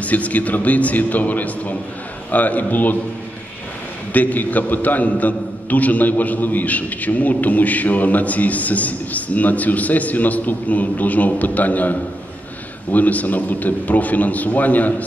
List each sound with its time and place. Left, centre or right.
0.0 s a man's voice: left
4.1 s a man's voice: left